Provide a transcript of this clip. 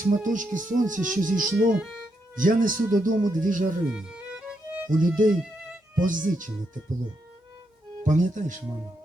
Шматочки сонця, що зійшло, я несу додому дві жарини. У людей позичене тепло. Пам'ятаєш, мамо?